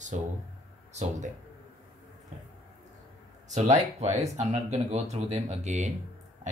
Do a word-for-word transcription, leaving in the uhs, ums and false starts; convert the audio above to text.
Solve, solve them. Okay. So likewise, I'm not gonna go through them again.